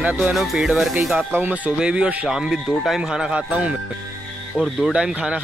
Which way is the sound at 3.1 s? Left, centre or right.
Centre.